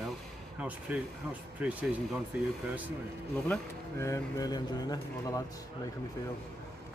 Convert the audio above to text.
How's pre-season gone for you personally? Lovely. Really enjoying it. All the lads making me feel